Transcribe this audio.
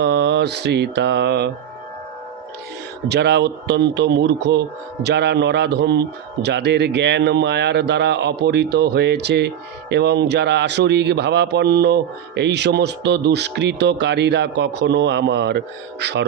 যারা অত্যন্ত মূর্খ, যারা নরাধম, যাদের জ্ঞান মায়ার দ্বারা অপহৃত হয়েছে এবং যারা আসরিক ভাবাপন্ন, এই সমস্ত দুষ্কৃতকারীরা কখনো আমার।